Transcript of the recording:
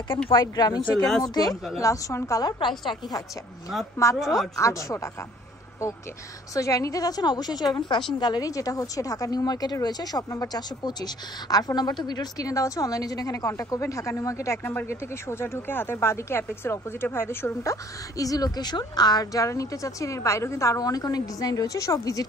And white গ্রামীণ চেকের মধ্যে last one colour, প্রাইসটা একই থাকছে মাত্র 800 টাকা। ওকে, সো যারা নিতে যাচ্ছেন অবশ্যই চলে যাবেন ফ্যাশন গ্যালারি, যেটা হচ্ছে ঢাকা নিউ মার্কেটে রয়েছে, শপ নাম্বার 425। আর ফোন নাম্বার তো ভিডিওর স্ক্রিনে দেওয়া আছে, অনলাইনের জন্য এখানে কন্ট্যাক্ট করবেন। Dhaka new market 1 number gate থেকে সোজা ঢুকে হাতের বাদিকে অ্যাপেক্সের অপোজিটে ভাইদের শোরুমটা, ইজি লোকেশন। আর যারা নিতে চাচ্ছেন এর বাইরেও কিন্তু আরো অনেক অনেক ডিজাইন রয়েছে, সব ভিজিট।